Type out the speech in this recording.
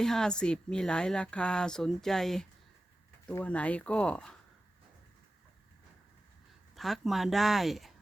150มีหลายราคาสนใจ ตัวไหนก็ ทักมาได้